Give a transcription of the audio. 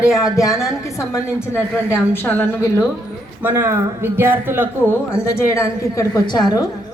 మరి ఆ ధ్యానానికి సంబంధించినటువంటి అంశాలను వీళ్ళు మన విద్యార్థులకు అందజేయడానికి ఇక్కడికి వచ్చారు.